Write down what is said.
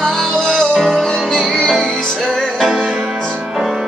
Power in these hands.